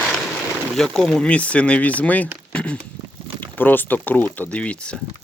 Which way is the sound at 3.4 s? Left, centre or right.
Left.